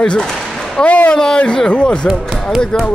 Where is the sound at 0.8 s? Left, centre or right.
Left.